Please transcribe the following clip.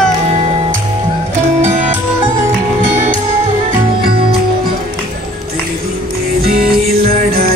तेरी मेरी लड़ाई।